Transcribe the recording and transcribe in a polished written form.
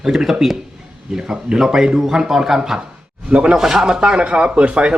เราจะเป็นกะปินี่นะครับ เดี๋ยวเราไปดูขั้นตอนการผัด เราก็นำกระทะมาตั้งนะครับ เปิดไฟ